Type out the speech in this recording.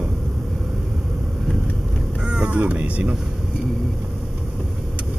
Però 2 mesi, no?